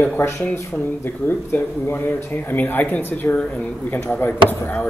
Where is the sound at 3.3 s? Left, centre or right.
Centre.